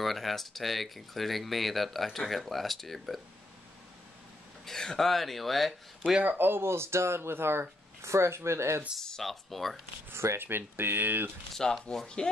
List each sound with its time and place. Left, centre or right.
0.0 s speech: centre
4.6 s speech: centre
6.2 s speech: right
8.0 s speech: right
9.0 s speech: centre
10.1 s speech: right
11.5 s speech: centre